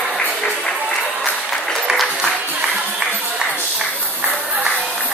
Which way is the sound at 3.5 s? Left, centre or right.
Right.